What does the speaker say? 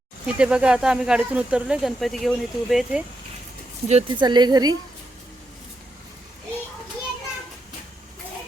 इथे बघा, आता आम्ही गाडीतून उतरलोय, गणपती घेऊन इथे उभे इथे. ज्योती चालले घरी.